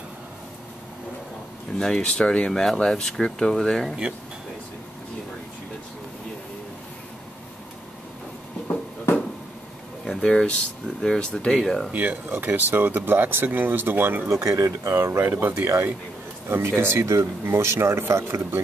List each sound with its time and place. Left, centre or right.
1.8 s speech: centre
8.6 s a sound: left
10.0 s speech: centre
11.9 s speech: right
14.9 s speech: right